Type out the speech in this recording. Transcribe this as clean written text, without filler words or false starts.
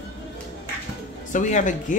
So we have a